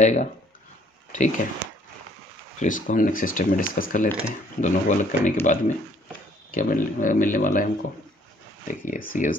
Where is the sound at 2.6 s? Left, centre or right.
Left.